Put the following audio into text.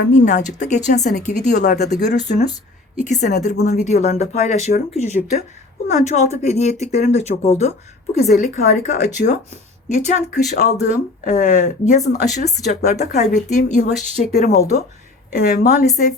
Minnacıktı. Geçen seneki videolarda da görürsünüz. 2 senedir bunun videolarını da paylaşıyorum. Küçücüktü. Bundan çoğaltıp hediye ettiklerim de çok oldu. Bu güzellik harika açıyor. Geçen kış aldığım, yazın aşırı sıcaklarda kaybettiğim yılbaşı çiçeklerim oldu. Maalesef.